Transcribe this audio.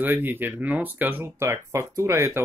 Производитель. Но скажу так, фактура этого.